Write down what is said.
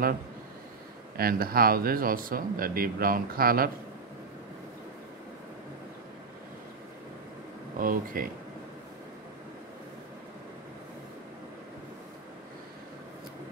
And the houses also the deep brown color. Okay.